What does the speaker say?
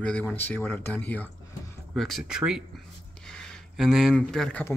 Really want to see what I've done here. Works a treat. And then about a couple